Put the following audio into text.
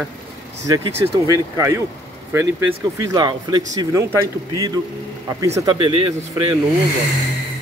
Esses aqui que vocês estão vendo que caiu, foi a limpeza que eu fiz lá. O flexível não tá entupido, a pinça tá beleza, os freios é novo, ó.